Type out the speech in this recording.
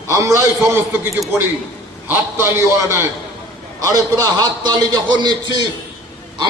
আমরাই সমস্ত কিছু করি, হাততালি ওরা নেয়। আরে তোরা হাততালি যখন নিচ্ছিস।